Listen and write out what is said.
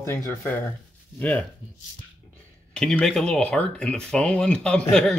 Things are fair. Yeah. Can you make a little heart in the foam on top there?